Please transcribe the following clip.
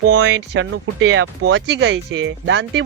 0.96 ફૂટે પહોંચી ગઈ છે. દાંતી.